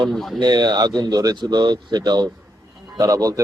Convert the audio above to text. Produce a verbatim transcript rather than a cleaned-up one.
আগুন ধরেছিল সেটাও তারা বলতে।